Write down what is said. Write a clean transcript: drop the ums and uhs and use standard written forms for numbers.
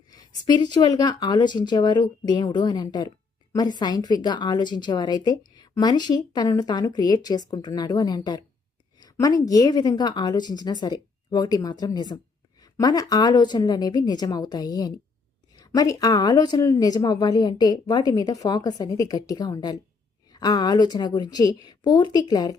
స్పిరిచువల్గా ఆలోచించేవారు దేవుడు అని అంటారు. మరి సైంటిఫిక్గా ఆలోచించేవారైతే మనిషి తనను తాను క్రియేట్ చేసుకుంటున్నాడు అని అంటారు. మనం ఏ విధంగా ఆలోచించినా సరే ఒకటి మాత్రం నిజం, మన ఆలోచనలు అనేవి నిజమవుతాయి అని. మరి ఆ ఆలోచనలు నిజం అవ్వాలి అంటే వాటి మీద ఫోకస్ అనేది గట్టిగా ఉండాలి. ఆ ఆలోచన గురించి పూర్తి క్లారిటీ.